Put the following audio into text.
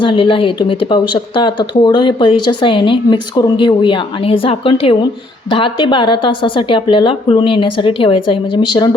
झालेलं आहे, तुम्ही ते पाहू शकता. आता थोडं हे पळीच्या साहाय्याने मिक्स करून घेऊया आणि हे झाकण ठेवून 10 ते 12 तासासाठी आपल्याला फुलून येण्यासाठी ठेवायचं आहे. म्हणजे मिश्रण.